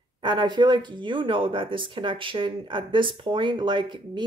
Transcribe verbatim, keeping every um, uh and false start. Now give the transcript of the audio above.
And I feel like you know that this connection at this point, like me